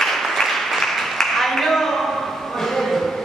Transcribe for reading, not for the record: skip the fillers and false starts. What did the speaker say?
I know.